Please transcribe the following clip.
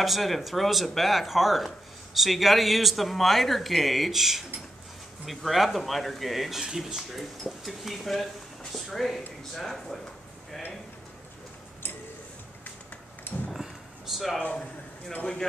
It and throws it back hard. So you got to use the miter gauge. Let me grab the miter gauge. Keep it straight. To keep it straight, exactly. Okay. So, you know, we got.